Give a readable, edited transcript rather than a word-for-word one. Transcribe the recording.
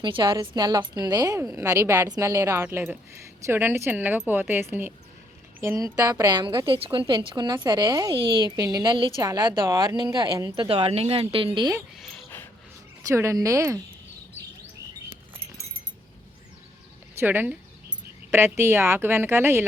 చారు స్మెల్ వస్తుంది, మరీ బ్యాడ్ స్మెల్ ఏం రావట్లేదు. చూడండి చిన్నగా పూత వేసినాయి. ఎంత ప్రేమగా తెచ్చుకుని పెంచుకున్నా సరే ఈ పిండి నల్లి చాలా దారుణంగా, ఎంత దారుణంగా అంటే అండి, చూడండి చూడండి ప్రతి ఆకు వెనకాల ఇలా.